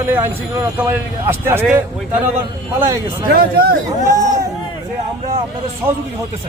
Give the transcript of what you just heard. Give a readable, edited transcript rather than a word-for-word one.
আইন শৃঙ্খলা রক্ষা বাহিনী আসতে আসতে তারা আবার পালায় গেছে। যে আমরা আপনাদের সহযোগী হতে চাই।